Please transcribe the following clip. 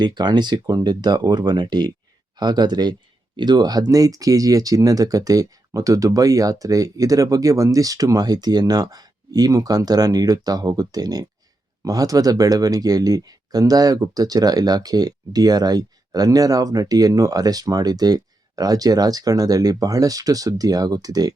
ಕಾಣಿಸಿಕೊಂಡಿದ್ದ ಓರ್ವ ನಟಿ. ಹಾಗಾದರೆ ಇದು 15 ಕೆಜಿಯ ಚಿನ್ನದ ಕತೆ ಮತ್ತು ದುಬೈ ಯಾತ್ರೆ, ಇದರ ಬಗ್ಗೆ ಒಂದಿಷ್ಟು ಮಾಹಿತಿಯನ್ನು ಈ ಮುಖಾಂತರ ನೀಡುತ್ತಾ ಹೋಗುತ್ತೇನೆ. ಮಹತ್ವದ ಬೆಳವಣಿಗೆಯಲ್ಲಿ ಕಂದಾಯ ಗುಪ್ತಚರ ಇಲಾಖೆ DRI Ranya Rao ನಟಿಯನ್ನು arrest ಮಾಡಿದೆ. ರಾಜ್ಯ ರಾಜಕಾರಣದಲ್ಲಿ ಬಹಳಷ್ಟು ಸುದ್ದಿ ಆಗುತ್ತಿದೆ.